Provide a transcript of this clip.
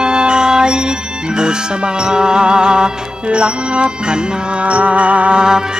ยบุษบาลัคนา